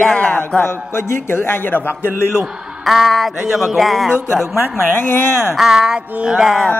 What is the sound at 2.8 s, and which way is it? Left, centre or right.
Speech, centre.